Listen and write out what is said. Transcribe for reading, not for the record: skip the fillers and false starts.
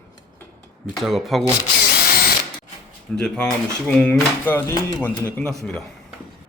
밑작업하고 이제 방화문 시공까지 완전히 끝났습니다.